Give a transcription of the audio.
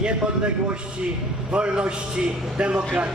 Niepodległości, wolności, demokracji.